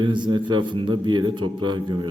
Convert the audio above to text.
Evinizin etrafında bir yere toprağa gömüyorsunuz.